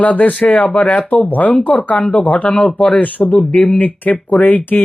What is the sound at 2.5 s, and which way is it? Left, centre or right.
Speech, centre.